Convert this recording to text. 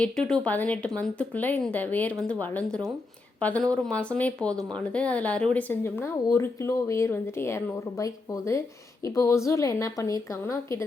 8 to 18 மந்த்துக்குள்ளே இந்த வேர் வந்து வளர்ந்துரும். 11 மாதமே போதுமானது. அதில் அறுவடை செஞ்சோம்னா 1 கிலோ வேர் வந்துட்டு 200 ரூபாய்க்கு போகுது. இப்போ ஒசூரில் என்ன பண்ணியிருக்காங்கன்னா, கிட்ட.